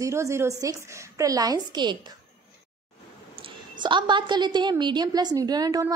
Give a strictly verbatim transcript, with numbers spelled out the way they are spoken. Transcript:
Zero zero six Pralines cake. So अब बात कर लेते हैं medium plus neutral tone.